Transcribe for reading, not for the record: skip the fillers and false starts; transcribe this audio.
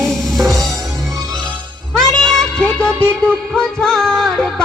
আরে আসে যদি দুঃখ ঝড়।